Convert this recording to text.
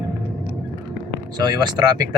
So iwas traffic.